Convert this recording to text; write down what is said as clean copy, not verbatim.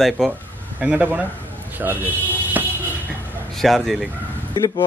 ഇപ്പോൾ എങ്ങോട്ടാ പോണേ? ഷാർജയിലേക്ക്. ഇതിലിപ്പോൾ.